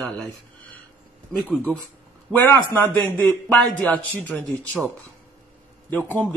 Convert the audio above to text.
Alive. Make we go. Whereas na dem dey kpai their children dey chop. They come.